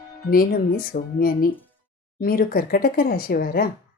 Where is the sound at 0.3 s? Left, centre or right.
Left.